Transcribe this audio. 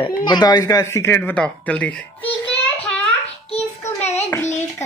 बताओ इसका सीक्रेट बताओ जल्दी से। सीक्रेट है कि इसको मैंने डिलीट कर।